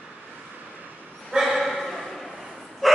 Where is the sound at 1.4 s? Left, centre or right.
Centre.